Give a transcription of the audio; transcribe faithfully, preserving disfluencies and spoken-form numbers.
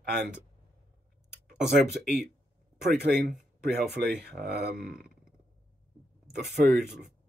And I was able to eat pretty clean, pretty healthily. Um, the food